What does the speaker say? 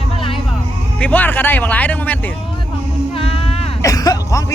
มาหลายบอก พี่พอดก็ได้บักหลายเด้อโมเมนติ โอ้ยขอบคุณค่ะ ของ